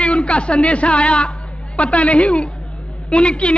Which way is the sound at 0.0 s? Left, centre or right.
Left.